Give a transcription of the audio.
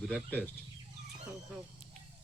বিরাট test. খাও খাও।